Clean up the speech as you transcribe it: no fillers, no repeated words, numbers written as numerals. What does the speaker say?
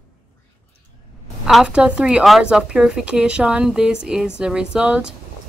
After 3 hours of purification, this is the result.